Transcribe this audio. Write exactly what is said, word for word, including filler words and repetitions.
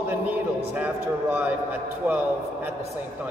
The needles have to arrive at twelve at the same time.